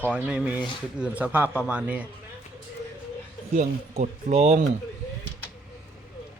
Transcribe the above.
คอยไม่มีอื่นๆสภาพประมาณนี้ เครื่องกดลง